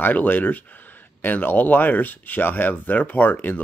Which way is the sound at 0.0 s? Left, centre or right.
Left.